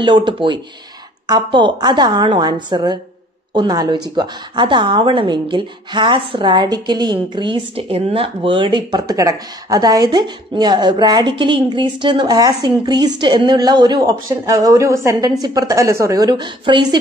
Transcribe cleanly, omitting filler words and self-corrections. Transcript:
ലോട്ട് പോയി. അപ്പോൾ അതാണോ ആൻസർ? ഒന്ന് ആലോചിക്കുക. അതാവണമെങ്കിൽ has radically increased എന്ന വേർഡ് ഇപ്പുറത്ത് കിടക്കും. അതായത് radically increased, has increased എന്നുള്ള ഒരു ഓപ്ഷൻ, ഒരു സെന്റൻസ് ഇപ്പുറത്ത്, അല്ല സോറി, ഒരു ഫ്രേസ്.